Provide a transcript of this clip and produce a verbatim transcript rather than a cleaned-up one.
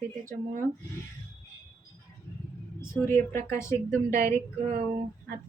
त्याच्यामुळं सूर्यप्रकाश एकदम डायरेक्ट. आता.